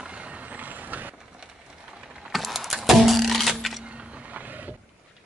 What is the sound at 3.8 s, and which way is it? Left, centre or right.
Vehicle, right.